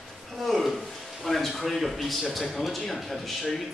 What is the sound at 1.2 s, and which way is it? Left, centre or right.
Speech, centre.